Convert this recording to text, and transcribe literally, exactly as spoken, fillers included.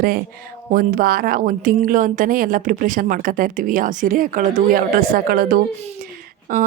ಒಂದು ವಾರ, ಒಂದು ತಿಂಗಳು ಅಂತಲೇ ಎಲ್ಲ ಪ್ರಿಪ್ರೇಷನ್ ಮಾಡ್ಕೊತಾ ಇರ್ತೀವಿ. ಯಾವ ಸೀರೆ ಹಾಕೊಳ್ಳೋದು, ಯಾವ ಡ್ರೆಸ್ ಹಾಕೊಳ್ಳೋದು.